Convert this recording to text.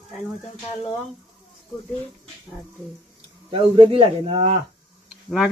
তাইন কইছেন পালং, স্কুটি আর ফ্রিজ। তা উপরে দি লাগে না।